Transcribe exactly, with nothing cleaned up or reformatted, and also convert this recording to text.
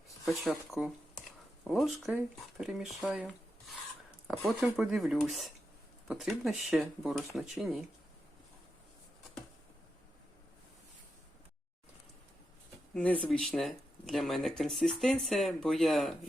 Спочатку ложкою перемішаю, а потім подивлюсь, потрібно ще борошно чи ні. Незвична для мене консистенція, бо я